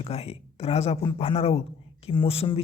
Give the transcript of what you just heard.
आहे. तर आज आपण पाहणार आहोत की मोसंबी.